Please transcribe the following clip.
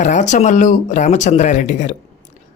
రాచమల్లు రామచంద్రారెడ్డి గారు.